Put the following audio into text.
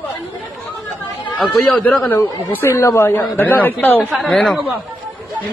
Ang kuyaw dira ka nang pusil na ba ya. Daghang kay tao. Ngayon.